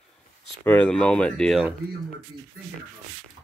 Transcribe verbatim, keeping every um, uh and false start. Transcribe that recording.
Spur of the moment deal. Liam would be thinking about.